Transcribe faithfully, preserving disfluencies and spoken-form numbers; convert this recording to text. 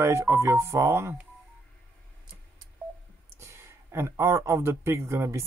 Of your phone, and all of the pics gonna be.